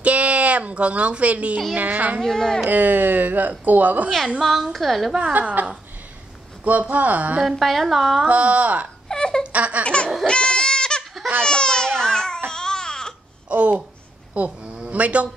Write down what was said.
แก้มของน้องเฟลินนะ ยังขำอยู่เลย เออก็กลัวป่ะ เหงียนมองเขื่อนหรือเปล่า กลัวพ่อเหรอ เดินไปแล้วร้อง พ่ออ่ะอ่ะอ่ะทำไมอ่ะ โอ้โหไม่ต้อง